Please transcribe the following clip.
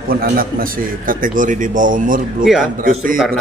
Pun anak masih kategori di bawah umur, bukan berarti justru karena